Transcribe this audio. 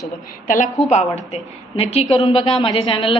त्याला खूप आवडते. नक्की करून बघा. माझ्या चॅनलला.